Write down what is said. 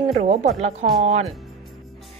หรือว่าบทละคร